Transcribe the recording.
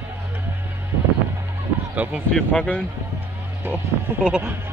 Davon 4 Fackeln.